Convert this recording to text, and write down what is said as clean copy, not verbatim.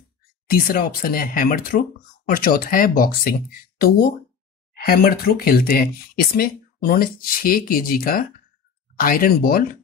तीसरा ऑप्शन है hammer throw और चौथा है बॉक्सिंग। तो वो हैमर थ्रो खेलते हैं। इसमें उन्होंने 6 kg का आयरन बॉल।